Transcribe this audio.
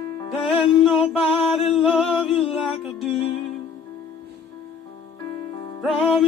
There's nobody love you like I do. Brought me.